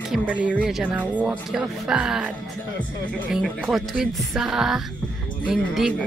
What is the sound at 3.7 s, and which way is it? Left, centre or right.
Speech, centre.